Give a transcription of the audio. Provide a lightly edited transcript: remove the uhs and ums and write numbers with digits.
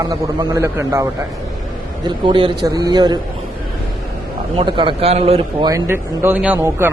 കാണുന്ന കുടുംബങ്ങളിലൊക്കെ ഉണ്ടാവട്ടെ. ഇതിൽ കൂടി ഒരു ചെറിയൊരു അങ്ങോട്ട് കടക്കാനുള്ള ഒരു പോയിന്റ് ഉണ്ടോ എന്ന് ഞാൻ നോക്കുകയാണ്.